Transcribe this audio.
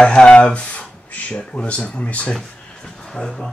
I have, shit, what is it? Let me see.